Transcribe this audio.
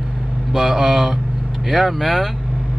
But yeah, man.